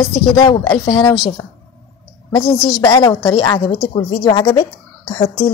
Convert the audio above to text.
بس كده، وبألف هنا وشفا. ما تنسيش بقى لو الطريقة عجبتك والفيديو عجبك تحطي.